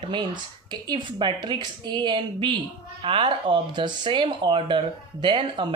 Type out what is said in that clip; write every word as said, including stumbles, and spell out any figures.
Means કે if matrix A and B are of the same order, then a.